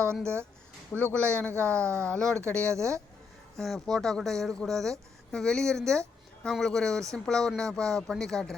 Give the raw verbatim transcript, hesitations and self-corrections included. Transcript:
வந்து உள்ளுக்குள்ளே எனக்கு அலோடு கிடையாது. ஃபோட்டோ கூட எடுக்கக்கூடாது. நான் வெளியே இருந்தே நான் உங்களுக்கு ஒரு ஒரு சிம்பிளாக ஒன்று ப பண்ணி காட்டுறேன்.